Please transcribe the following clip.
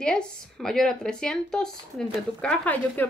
10 mayor a 300 dentro de tu caja. Yo quiero